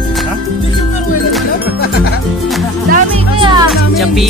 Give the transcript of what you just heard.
Ha? Dami kaya. Chapi.